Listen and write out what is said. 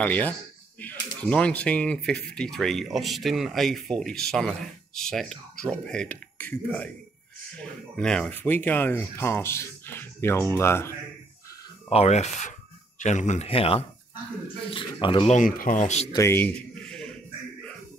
Italia. 1953 Austin A40 Somerset Drophead Coupe. Now, if we go past the old RF gentleman here, and along past the